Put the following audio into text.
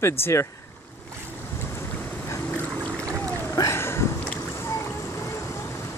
Here.